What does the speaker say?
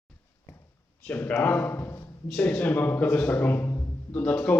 Siemka. Dzisiaj chciałem Wam pokazać taką dodatkową